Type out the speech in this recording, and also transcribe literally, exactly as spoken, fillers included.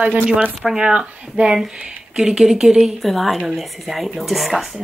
Logan, do you want to spring out? Then goody goody goody. The lighting on this is ain't normal. Disgusting.